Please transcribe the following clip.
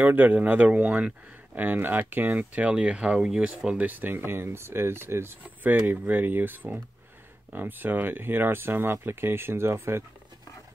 Ordered another one, and I can't tell you how useful this thing is. It's very, very useful. So here are some applications of it.